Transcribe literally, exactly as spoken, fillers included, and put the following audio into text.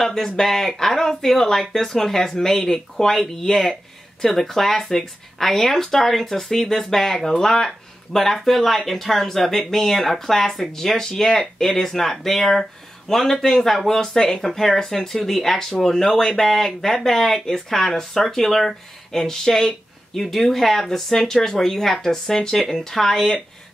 Of this bag, I don't feel like this one has made it quite yet to the classics. I am starting to see this bag a lot, but I feel like in terms of it being a classic just yet, it is not there. One of the things I will say in comparison to the actual Noe bag, that bag is kind of circular in shape. You do have the centers where you have to cinch it and tie it.